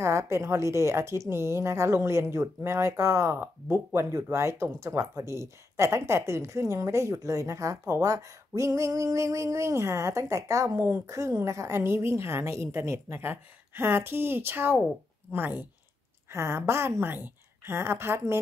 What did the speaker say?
คะเป็น holiday อาทิตย์นี้นะคะ โรงเรียนหยุดแม่อ้อยก็ book วันหยุดไว้ตรงจังหวะพอดี แต่ตั้งแต่ตื่นขึ้นยังไม่ได้หยุดเลยนะคะ เพราะว่าวิ่งวิ่งวิ่งวิ่งวิ่งวิ่งหาตั้งแต่9โมงครึ่งนะคะ อันนี้วิ่งหาในอินเทอร์เน็ตนะคะ หาที่เช่าใหม่ หาบ้านใหม่ หาอพาร์ตเมนต์